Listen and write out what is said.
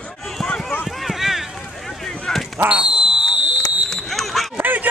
Ah.